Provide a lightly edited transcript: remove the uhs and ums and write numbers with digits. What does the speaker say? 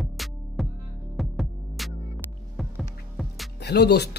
Hello दोस्तों।